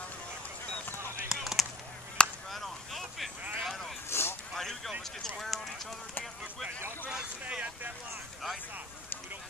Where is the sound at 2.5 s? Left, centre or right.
Centre.